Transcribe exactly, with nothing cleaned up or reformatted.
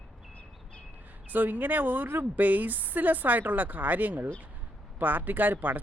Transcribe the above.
So ഇങ്ങനെ ഒരു baseless ആയിട്ടുള്ള കാര്യങ്ങൾ പാർട്ടിക്കാർ പട.